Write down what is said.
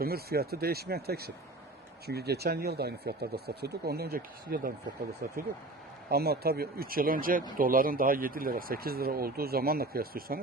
Kömür fiyatı değişmeyen tek şey. Çünkü geçen yıl da aynı fiyatlarda satıyorduk. Ondan önceki yıl da aynı fiyatlarda satıyorduk. Ama tabii 3 yıl önce doların daha 7 lira, 8 lira olduğu zamanla kıyaslıyorsanız.